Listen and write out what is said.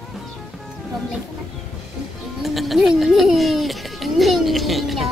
Rôm lĕ.